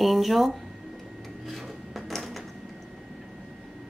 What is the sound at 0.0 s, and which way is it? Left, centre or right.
Speech, centre.